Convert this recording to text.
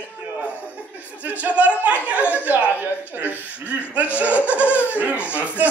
Что, нормально воняет? Жирно. Жирно.